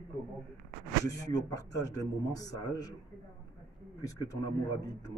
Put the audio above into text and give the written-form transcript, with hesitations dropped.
Je suis au partage d'un moment sage, puisque ton amour habite.